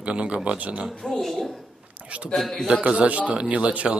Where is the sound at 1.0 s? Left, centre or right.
Centre.